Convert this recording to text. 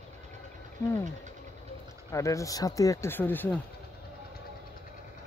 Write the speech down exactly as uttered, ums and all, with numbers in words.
হুম, আর এর সাথে একটা সরিষা।